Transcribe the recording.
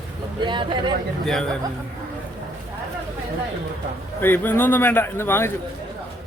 വിദ്യാധരൻ. ഇപ്പൊ ഇന്നൊന്നും വേണ്ട, ഇന്ന് വാങ്ങിച്ചു.